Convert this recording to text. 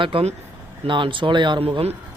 வணக்கம், நான் சோலை ஆறுமுகம்.